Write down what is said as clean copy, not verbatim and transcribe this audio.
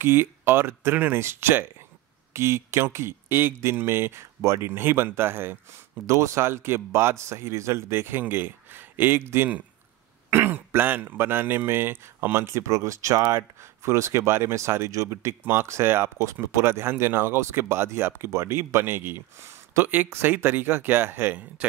कि और दृढ़ निश्चय कि क्योंकि एक दिन में बॉडी नहीं बनता है, 2 साल के बाद सही रिजल्ट देखेंगे। एक दिन प्लान बनाने में और monthly progress chart, फिर उसके बारे में सारी जो भी टिक मार्क्स है आपको उसमें पूरा ध्यान देना होगा, उसके बाद ही आपकी बॉडी बनेगी। तो एक सही तरीका क्या है?